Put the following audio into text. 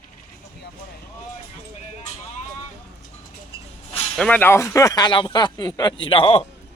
ไม่มาเดามาหาเราบ้านจีเดา